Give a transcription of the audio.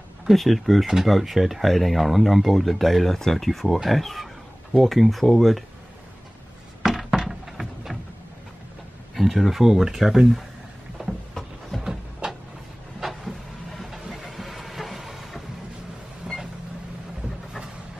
This is Bruce from Boatshed, Hayling Island, on board the Dehler 34S, walking forward into the forward cabin.